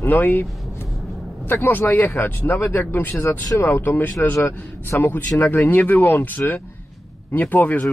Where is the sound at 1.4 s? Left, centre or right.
Left.